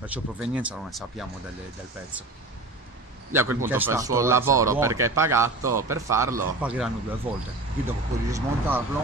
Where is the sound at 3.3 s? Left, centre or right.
Centre.